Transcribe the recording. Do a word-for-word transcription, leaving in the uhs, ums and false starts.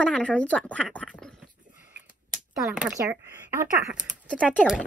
大的时候一攥，咵咵掉两块皮儿。然后这儿就在这个位置。